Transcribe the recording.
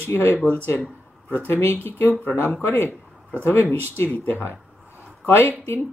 হয়ে বলছেন, প্রথমেই কি কেউ প্রণাম করে? প্রথমে মিষ্টি দিতে হয়। কয়েকদিন।